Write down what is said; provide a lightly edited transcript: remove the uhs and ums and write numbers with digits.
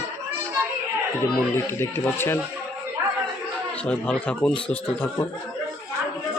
এই যে মন্দিরটি দেখতে পাচ্ছেন। সবাই ভালো থাকুন, সুস্থ থাকুন।